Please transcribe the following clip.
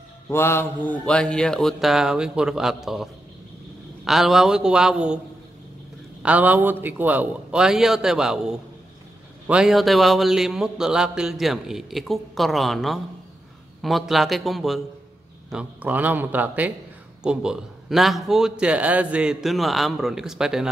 Wahu wahya utawi huruf atof. Al wawu iku wawu. Al wawu iku wawu. Wahya utawi wawu. Wahya utawi wawu li mutlaqil jam'i iku krana mutlake kumpul. No, krana mutlake kumpul. Nahwu jaa Zaidun wa Amrun iku sepadane.